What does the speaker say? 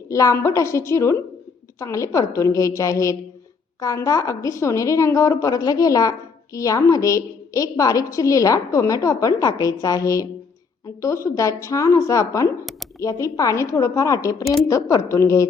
लांबट असे चिरून चांगले परतून घ्यायचे आहेत. कांदा अगदी सोनेरी रंगावर परतला गेला की यामध्ये एक बारीक चिरलेला टोमॅटो आपण टाकायचा आहे आणि तो सुद्धा छान असा आपण यातील पाणी थोडंफार आटेपर्यंत परतून घ्यायचं.